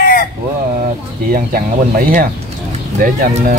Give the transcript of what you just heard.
Của chị Văn Trần ở bên Mỹ ha. Để cho anh.